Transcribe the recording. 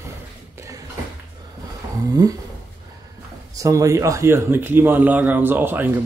Was haben wir hier? Ach, hier, eine Klimaanlage haben sie auch eingebaut.